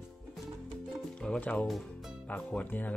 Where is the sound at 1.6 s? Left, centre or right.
Centre.